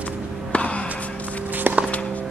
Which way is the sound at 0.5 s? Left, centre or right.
Left.